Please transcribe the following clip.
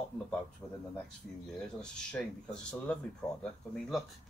About within the next few years, and it's a shame because it's a lovely product. I mean, look.